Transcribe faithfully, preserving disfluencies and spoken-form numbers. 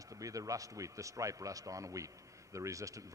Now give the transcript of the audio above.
To be the rust wheat, the stripe rust on wheat, the resistant.